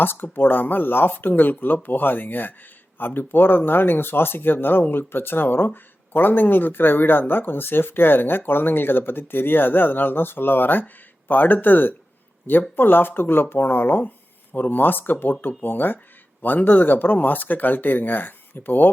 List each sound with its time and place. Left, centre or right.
0.0 s speech: left